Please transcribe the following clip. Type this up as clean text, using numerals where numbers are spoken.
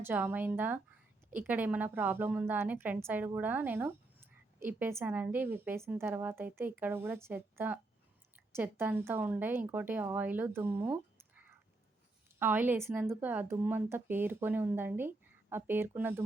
Jam అయిందా, ఇక్కడ ఏమైనా ప్రాబ్లం ఉందా అని ఫ్రంట్ సైడ్ కూడా నేను ఇప్పేసానండి. విప్పేసిన తర్వాత అయితే ఇక్కడ కూడా చెత్త చెత్త అంతా ఉండే, ఇంకోటి ఆయిల్, దుమ్ము, ఆయిల్ వేసినందుకు ఆ దుమ్ము అంతా పేరుకొని ఉందండి. ఆ పేరుకున్న దుమ్ము.